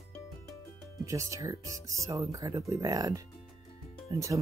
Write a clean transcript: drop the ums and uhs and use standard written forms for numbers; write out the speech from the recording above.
It just hurts so incredibly bad until